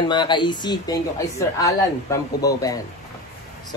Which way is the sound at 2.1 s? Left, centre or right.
Centre.